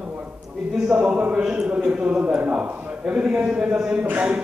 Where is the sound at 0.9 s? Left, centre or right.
Right.